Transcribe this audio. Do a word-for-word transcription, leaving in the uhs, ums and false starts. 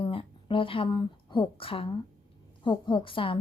เราทำหกครั้ง หกหกสาม